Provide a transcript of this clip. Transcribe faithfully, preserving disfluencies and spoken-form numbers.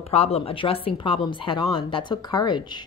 Problem, addressing problems head on. That took courage.